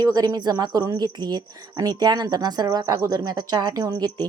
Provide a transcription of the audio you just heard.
वगैरे मी जमा करून घेतली आहेत आणि त्यानंतर ना सर्वात अगोदर मी आता चहा ठेवून घेते.